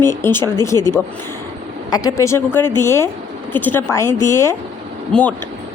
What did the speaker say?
ইনশাল্লাহ দেখিয়ে দিব। একটা প্রেশার কুকারে দিয়ে কিছুটা পানি দিয়ে মোট।